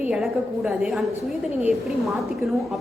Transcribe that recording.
இழக்கக்கூடாது, அந்த சுயத்தை நீங்கள் எப்படி மாற்றிக்கணும்.